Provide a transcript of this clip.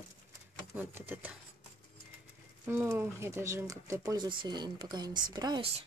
Вот этот. Ну, я даже им как-то пользоваться им пока я не собираюсь.